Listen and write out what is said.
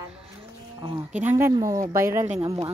Oh, kinahanglan mo viral ning amo.